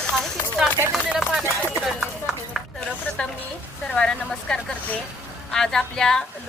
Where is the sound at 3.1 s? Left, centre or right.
Centre.